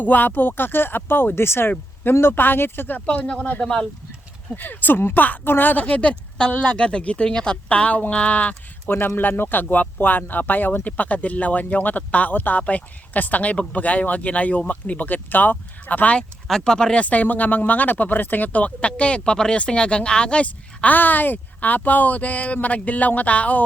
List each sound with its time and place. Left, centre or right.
0.0 s speech: left
3.1 s speech: left
3.6 s speech: centre
4.5 s speech: left
8.9 s speech: left
16.5 s speech: centre